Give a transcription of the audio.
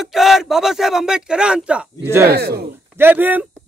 Doctor Babasaheb आंबेडकरांचा विजय असो. जय भीम.